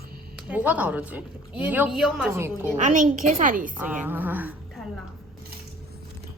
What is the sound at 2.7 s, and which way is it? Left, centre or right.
A woman's voice, right.